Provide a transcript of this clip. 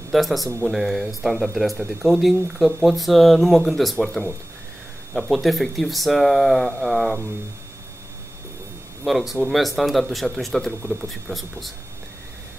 De asta sunt bune standardele astea de coding, că pot să nu mă gândesc foarte mult. Dar pot efectiv să, mă rog, să urmez standardul și atunci toate lucrurile pot fi presupuse.